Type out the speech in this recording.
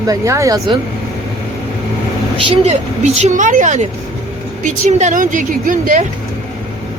Ben ya yazın. Şimdi biçim var yani. Biçimden önceki günde.